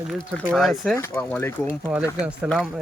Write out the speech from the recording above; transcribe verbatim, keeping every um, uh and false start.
ছোট ভাই আছে। আসসালামু আলাইকুম। ওয়ালাইকুম আসসালাম।